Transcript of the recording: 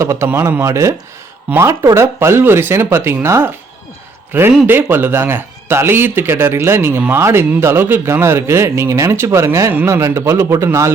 பத்தமான மாடு. மாட்டோட பல் வரிசைன்னு பார்த்தீங்கன்னா ரெண்டே பல்லு தாங்க. தலையீத்து கெட்டரியில் நீங்கள் மாடு இந்த அளவுக்கு கனம் இருக்குது. நீங்கள் நினச்சி பாருங்கள், இன்னும் 2 பல்லு போட்டு 4.